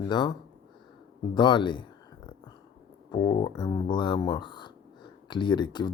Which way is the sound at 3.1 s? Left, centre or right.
Centre.